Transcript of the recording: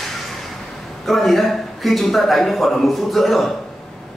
Các bạn nhìn đấy, khi chúng ta đánh khoảng độ 1 phút rưỡi rồi.